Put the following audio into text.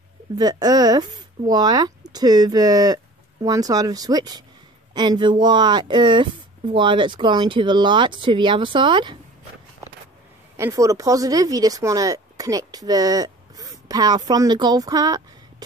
The earth wire to the one side of the switch, and the earth wire that's going to the lights to the other side. And for the positive, you just want to connect the power from the golf cart.